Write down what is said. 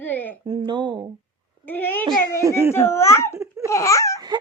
No. তোমার।